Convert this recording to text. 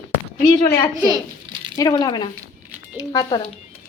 নিয়ে চলে যাচ্ছে, এটা বলে হবে না, হাত পাতা।